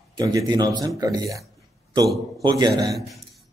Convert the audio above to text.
क्योंकि तीन option cut गया। तो हो क्या रहा है?